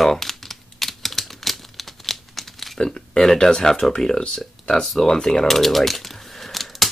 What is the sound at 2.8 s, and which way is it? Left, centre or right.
Speech, left.